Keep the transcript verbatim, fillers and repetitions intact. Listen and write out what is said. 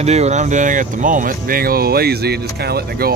Do what I'm doing at the moment, being a little lazy and just kinda letting it go.